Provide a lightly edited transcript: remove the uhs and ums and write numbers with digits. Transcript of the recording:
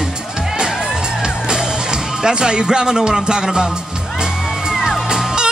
That's right, your grandma know what I'm talking about.